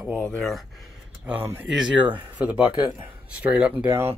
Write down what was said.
Wall there. Easier for the bucket, straight up and down.